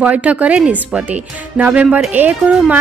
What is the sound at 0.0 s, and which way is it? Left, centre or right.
A woman's voice, centre.